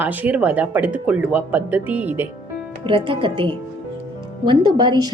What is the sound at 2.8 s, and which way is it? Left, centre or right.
Speech, right.